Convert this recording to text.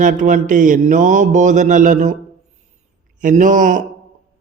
ఎన్నో బోధనలను, ఎన్నో.